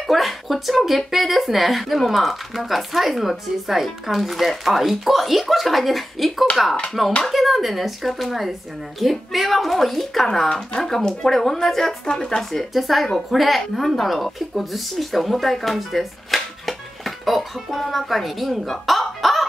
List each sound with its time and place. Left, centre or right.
0.0 s speech: centre
10.8 s speech: centre
12.7 s speech: centre